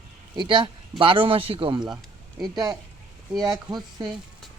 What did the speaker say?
এটা 12 মাসি কমলা, এটা এক হচ্ছে।